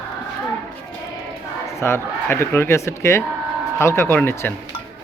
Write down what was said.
Sir hydrochloric অ্যাসিডকে হালকা করে নিচ্ছেন।